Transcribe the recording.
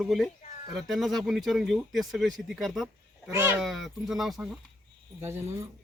बोले, तर त्यांनाच आपण विचारून घेऊ, तेच सगळे शेती करतात. तर तुमचं नाव सांगा. गजानन.